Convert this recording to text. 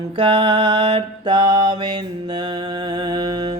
കർത്താവെന്ന്.